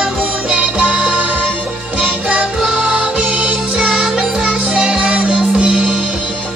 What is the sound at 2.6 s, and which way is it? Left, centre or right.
Music, right.